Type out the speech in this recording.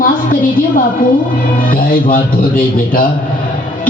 માફ કરી દ્યો બાપુ. કઈ વાંધો નહીં બેટા.